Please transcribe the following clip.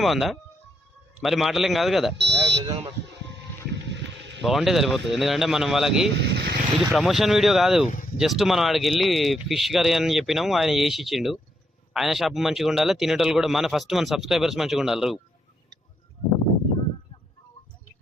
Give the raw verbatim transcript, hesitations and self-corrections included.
బాగుందా మరి? మాటలేం కాదు కదా? బాగుంటే సరిపోతుంది. ఎందుకంటే మనం వాళ్ళకి ఇది ప్రమోషన్ వీడియో కాదు, జస్ట్ మనం ఆడికి వెళ్ళి ఫిష్ కర్రీ అని చెప్పినాము, ఆయన చేసి ఇచ్చిండు. ఆయన షాప్ మంచిగా ఉండాలి, తినేటోళ్ళు కూడా మన ఫస్ట్ మన సబ్స్క్రైబర్స్ మంచిగా ఉండాలి.